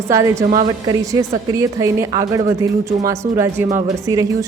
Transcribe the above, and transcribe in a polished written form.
વરસાદે જમાવટ કરી છે. સક્રિય થઈને આગળ વધેલું ચોમાસું રાજ્યમાં વરસી રહ્યું.